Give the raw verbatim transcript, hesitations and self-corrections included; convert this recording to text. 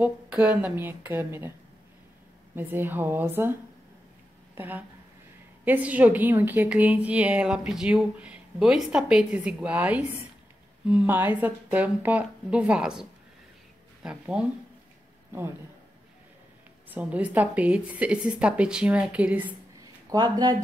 Focando a minha câmera. Mas é rosa, tá? Esse joguinho aqui, a cliente, ela pediu dois tapetes iguais, mais a tampa do vaso, tá bom? Olha, são dois tapetes. Esses tapetinhos é aqueles quadradinhos.